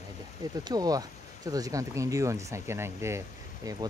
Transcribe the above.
で、今日はちょっと時間的に龍安寺さん行けないんで、菩